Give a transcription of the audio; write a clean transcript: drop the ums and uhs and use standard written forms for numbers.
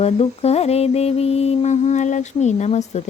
दुःख हरे देवी महालक्ष्मी नमस्तुते.